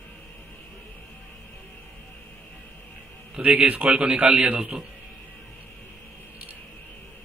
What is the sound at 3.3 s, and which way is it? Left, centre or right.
A man's voice, centre.